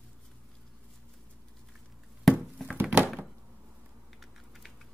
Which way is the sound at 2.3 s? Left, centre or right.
Centre.